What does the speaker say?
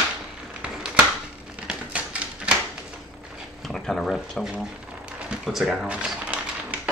I kind of read it so well. Looks like a house.